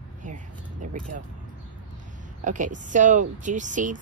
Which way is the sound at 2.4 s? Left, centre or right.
Right.